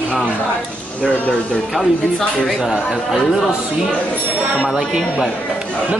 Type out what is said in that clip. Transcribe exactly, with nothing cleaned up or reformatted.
Um, their their their Kalbi beef is uh, a, a little sweet for my liking, but.